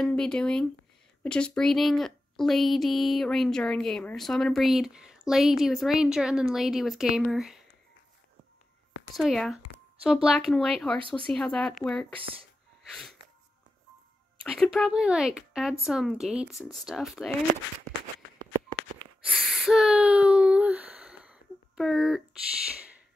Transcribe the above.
Be doing, which is breeding Lady, Ranger, and Gamer. So I'm going to breed Lady with Ranger and then Lady with Gamer. So yeah. So a black and white horse. We'll see how that works. I could probably like add some gates and stuff there. So, birch.